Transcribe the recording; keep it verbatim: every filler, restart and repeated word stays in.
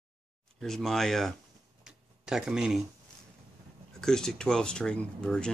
Here's my uh, Takamine acoustic twelve string version.